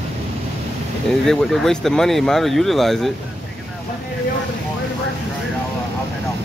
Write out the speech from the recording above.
They waste the money, might as well utilize it.